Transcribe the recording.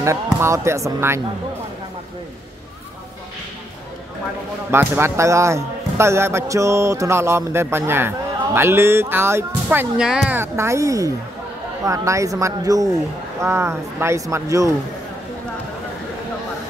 និតមកតាក់សំណាញ់បាទសេវាទៅហើយទៅហើយបាទចូលតំណល្អមែនទែនបញ្ញាបាទលើកឲ្យបញ្ញាដៃបាទដៃស្មាត់យូបាទដៃស្មាត់យូ។